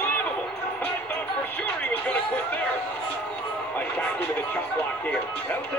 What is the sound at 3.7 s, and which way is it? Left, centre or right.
Music, centre.